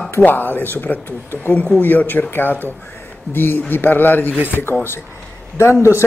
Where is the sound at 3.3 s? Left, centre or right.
Left.